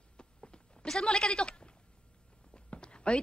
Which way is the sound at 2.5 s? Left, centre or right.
Left.